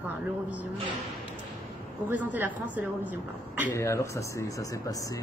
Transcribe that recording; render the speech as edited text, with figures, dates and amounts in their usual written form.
Enfin, l'Eurovision. Représenter la France à l'Eurovision, pardon. Et alors ça s'est passé.